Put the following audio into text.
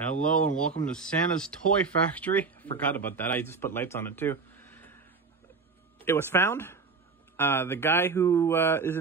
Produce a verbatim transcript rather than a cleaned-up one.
Hello and welcome to Santa's Toy Factory. I forgot about that. I just put lights on it too. It was found. Uh, the guy who uh, is